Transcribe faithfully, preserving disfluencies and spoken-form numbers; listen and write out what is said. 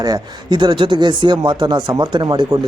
ಇದರ ಜೊತೆಗೆ ಸಿಎಂ ಮಾತನ್ನ ಸಮರ್ಥನೆ ಮಾಡಿಕೊಂಡು.